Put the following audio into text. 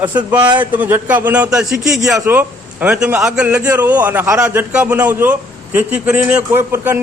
હર્ષદભાઈ, તમે ઝટકા બનાવતા શીખી ગયા છો. હવે તમે આગળ લગે રહો અને સારા ઝટકા બનાવજો, જેથી કરીને કોઈ પ્રકારની.